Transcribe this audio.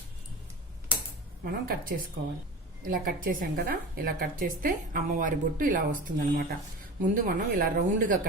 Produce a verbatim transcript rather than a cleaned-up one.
మనం కట్ చేసుకోవాలి. ఇలా కట్ చేసాం కదా, ఇలా కట్ చేస్తే అమ్మవారి బొట్టు ఇలా వస్తుందన్నమాట. ముందు మనం ఇలా రౌండ్గా.